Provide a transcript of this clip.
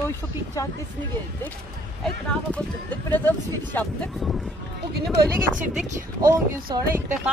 Shopping Caddesi'ni gezdik. Etrafa bakındık. Biraz alışveriş yaptık. Bugünü böyle geçirdik. 10 gün sonra ilk defa.